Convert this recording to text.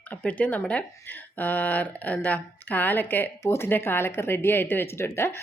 അപ്പോഴത്തേക്കും നമ്മുടെ എന്താ കാലൊക്കെ, പോത്തിൻ്റെ കാലൊക്കെ റെഡിയായിട്ട് വെച്ചിട്ടുണ്ട്.